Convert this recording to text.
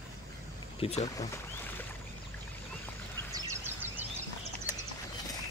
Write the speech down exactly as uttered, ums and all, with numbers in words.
Kici apa?